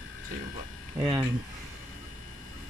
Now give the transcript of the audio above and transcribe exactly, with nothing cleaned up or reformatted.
Sige po. Ayan.